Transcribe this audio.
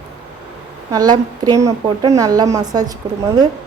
நல்லா க்ரீமை போட்டு நல்லா மசாஜ் கொடுக்கும்போது.